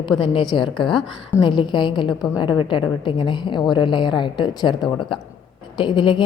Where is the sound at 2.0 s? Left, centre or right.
Centre.